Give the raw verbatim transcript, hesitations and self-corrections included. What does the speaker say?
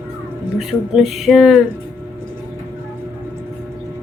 Busog na siya.